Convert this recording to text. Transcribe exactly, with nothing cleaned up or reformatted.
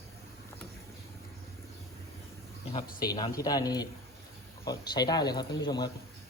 นี่ครับสีน้ำที่ได้นี่ ก็ใช้ได้เลยครับท่านผู้ชมครับ